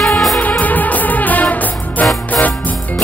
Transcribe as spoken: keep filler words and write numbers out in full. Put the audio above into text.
(no speech)